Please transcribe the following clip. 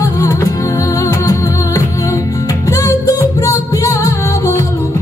De tu propia voluntad.